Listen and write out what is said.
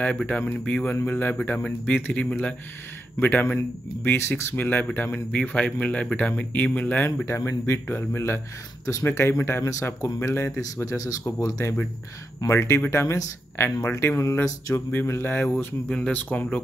है, vitamin B1 मिल रहा है, विटामिन B3 मिल रहा है, विटामिन B6 मिल रहा है, विटामिन B5 मिल रहा है, विटामिन E मिल रहा है and vitamin B12 मिल रहा है। तो इसमें कई विटामिन आपको मिल रहे हैं, तो इस वजह से इसको बोलते हैं multi vitamin and multi minerals. जो भी मिल रहा है वो उस मिनरल्स को हम लोग।